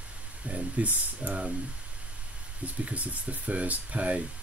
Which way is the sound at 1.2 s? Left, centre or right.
Right.